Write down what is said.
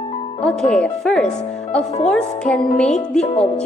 Okay, first, a force can make the object